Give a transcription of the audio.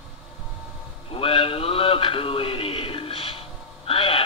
Well, look who it is. I